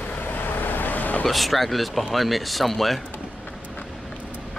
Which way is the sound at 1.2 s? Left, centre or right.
Centre.